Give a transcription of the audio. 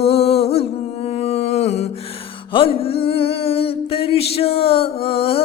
Hal perişan.